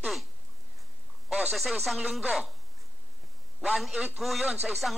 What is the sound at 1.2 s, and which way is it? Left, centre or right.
Speech, centre.